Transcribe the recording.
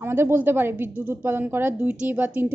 আমাদের বলতে পারে বিদ্যুৎ উৎপাদন করার দুইটি বা তিনটি।